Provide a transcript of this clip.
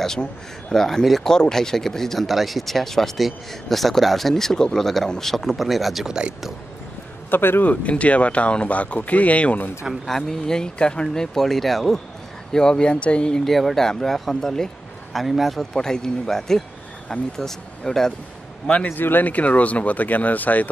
छौँ र हामीले कर उठाइसकेपछि जनतालाई शिक्षा, स्वास्थ्य जस्ता कुराहरू चाहिँ निःशुल्क उपलब्ध गराउन सक्नुपर्ने राज्यको दायित्व हो। तपाईँहरू इन्डियाबाट आउनु भएको कि यहीँ हुनुहुन्थ्यो? हामी यहीँ काठमाडौँ नै पढिरह हो। यो अभियान चाहिँ इन्डियाबाट हाम्रो आफन्तले हामी मार्फत पठाइदिनु भएको थियो। हामी त एउटा मान्यज्यूलाई नै किन रोज्नुभयो त ज्ञान शाही?